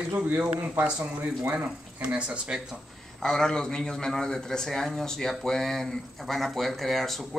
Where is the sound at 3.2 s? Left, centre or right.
Centre.